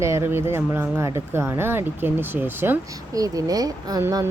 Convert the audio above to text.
Layer വീതം നമ്മളങ്ങ് അടുക്കുകയാണ്. അടുക്കിയതിന് ശേഷം ഇതിനെ നന്നായി.